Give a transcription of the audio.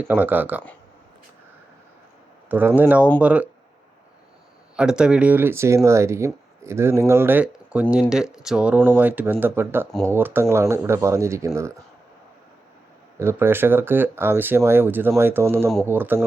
കണക്കാക്കാം. തുടർന്ന് നവംബർ അടുത്ത വീഡിയോയിൽ ചെയ്യുന്നതായിരിക്കും. ഇത് നിങ്ങളുടെ കുഞ്ഞിന്റെ ചോറൂണുമായിട്ട് ബന്ധപ്പെട്ട മുഹൂർത്തങ്ങളാണ് ഇവിടെ പറഞ്ഞിരിക്കുന്നത്. ഇത് പ്രേക്ഷകർക്ക് ആവശ്യമായ ഉചിതമായി തോന്നുന്ന മുഹൂർത്തങ്ങൾ.